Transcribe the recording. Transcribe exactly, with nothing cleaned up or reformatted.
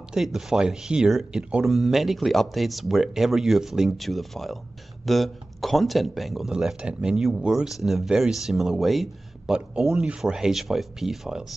Update the file here, it automatically updates wherever you have linked to the file. The content bank on the left-hand menu works in a very similar way, but only for H five P files.